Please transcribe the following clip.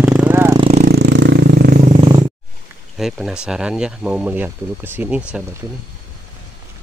Hei, penasaran ya, mau melihat dulu ke sini sahabat ini.